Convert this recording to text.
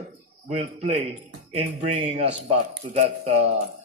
Will play in bringing us back to that.